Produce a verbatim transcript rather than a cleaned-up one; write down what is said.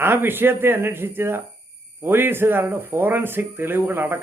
ആ വിഷയത്തെ അന്വേഷിച്ച പോലീസുകാരുടെ ഫോറൻസിക് തെളിവുകളടക്കം.